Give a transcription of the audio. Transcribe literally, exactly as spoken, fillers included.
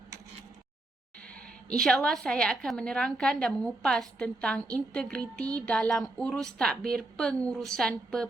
InsyaAllah saya akan menerangkan dan mengupas tentang integriti dalam urus tadbir pengurusan.